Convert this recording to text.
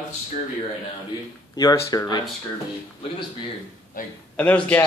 I'm scurvy right now, dude. You are scurvy. I'm scurvy. Look at this beard. Like, and there's gas.